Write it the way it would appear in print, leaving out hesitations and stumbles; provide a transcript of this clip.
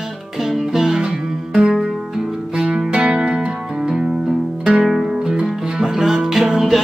Come down. Might not come down.